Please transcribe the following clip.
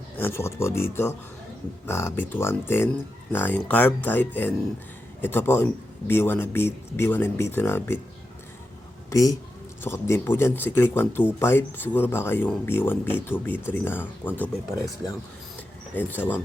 Ayan, sukat po dito. Bit 110 na yung carb type, and ito po B1 na B, B1 and B2 na bit P. Sukat din po dyan. Si click 125, siguro baka yung B1, B2, B3 na 125 pares lang. And sa 1.